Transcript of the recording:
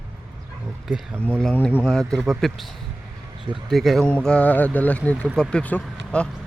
Okay, amo lang ni mga Tropa Pips. Swerte kayong makadalas ni Tropa Pips oh. Ah.